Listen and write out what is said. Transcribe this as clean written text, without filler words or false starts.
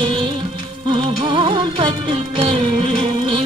मोहब्बत करने।